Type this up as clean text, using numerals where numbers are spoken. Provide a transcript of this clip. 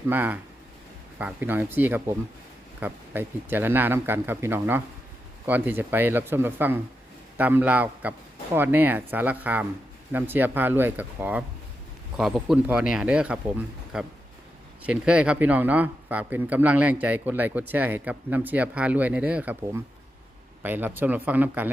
มา ฝากพี่น้อง FC ครับผมครับไปพิจารณานำกันครับพี่น้องเนาะ ก่อนที่จะไปรับชมรับฟังตำลาวกับพ่อแน่สารคามน้ำเชียผ้ารวยกับขอบพระคุณพ่อแน่เด้อครับผมครับ เช่นเคยครับพี่น้องเนาะฝากเป็นกำลังแรงใจกดไลค์กดแชร์ให้กับน้ำเชียผ้ารวยในเด้อครับผม ไปรับชมรับฟังนำกัน